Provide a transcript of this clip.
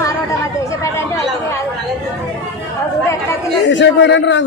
దేశపేట అంటే.